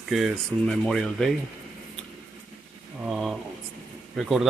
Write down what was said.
Que es un Memorial Day. Recordar.